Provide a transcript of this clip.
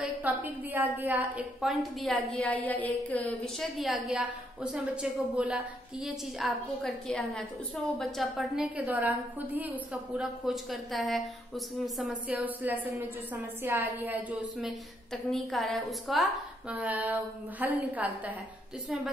एक टॉपिक दिया गया, एक पॉइंट दिया गया या एक विषय दिया गया, उसमें बच्चे को बोला कि ये चीज आपको करके आना है, तो उसमें वो बच्चा पढ़ने के दौरान खुद ही उसका पूरा खोज करता है, उसमें समस्या, उस लेसन में जो समस्या आ रही है, जो उसमें तकनीक आ रहा है, उसका हल निकालता है। तो इसमें।